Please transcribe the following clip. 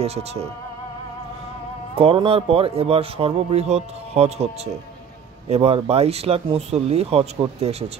এসেছে। করোনার পর এবার সর্ববৃহৎ হজ হচ্ছে। এবার 22 লাখ মুসল্লি হজ করতে এসেছে।